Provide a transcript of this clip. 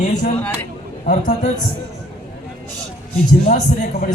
नियोजन अर्थातच ही जिल्हास्तरीय कबड्डी.